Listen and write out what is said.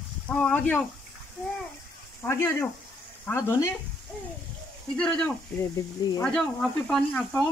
आओ आगे आओ, आगे आ जाओ, हाथ धोने इधर आ जाओ, ये बिजली है। आ जाओ, आपके पानी आप पाँव।